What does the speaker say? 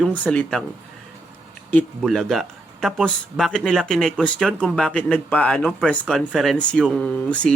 Yung salitang Eat Bulaga. Tapos, bakit nila kine-question kung bakit nagpa press conference yung si